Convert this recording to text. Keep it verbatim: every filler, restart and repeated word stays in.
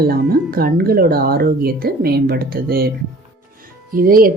இல்லாமல் கண்களோட ஆரோக்கியத்தை மேம்படுத்துது. இதய.